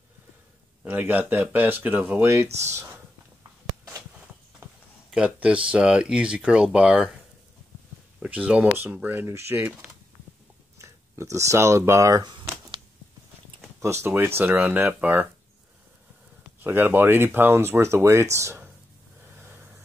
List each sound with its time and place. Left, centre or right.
0.8 s speech: right
2.2 s speech: right
5.1 s speech: centre
8.2 s speech: centre
9.6 s speech: centre
10.8 s speech: right
13.7 s speech: right
16.6 s speech: right
19.3 s a sound: right